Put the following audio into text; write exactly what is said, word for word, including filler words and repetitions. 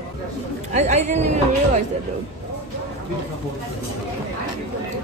I, I didn't even realize that though.